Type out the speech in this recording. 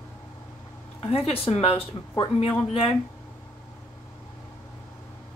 I think it's the most important meal of the day.